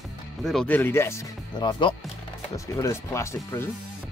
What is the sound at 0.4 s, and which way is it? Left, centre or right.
Speech, centre.